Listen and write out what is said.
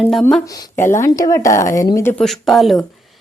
అమ్మ, ఎలాంటివట 8 పుష్పాలు?